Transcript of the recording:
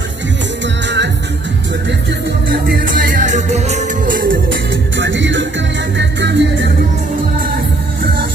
Юность, но песня словно первая любовь. Малиновкой опять ко мне вернулась.